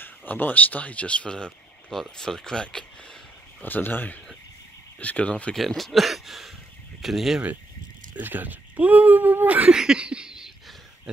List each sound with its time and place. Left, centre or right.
0.0 s speech: left; by 2.8 s centre
3.6 s speech: left
4.9 s speech: centre
5.5 s speech: centre
8.2 s speech: right
9.7 s a sound: centre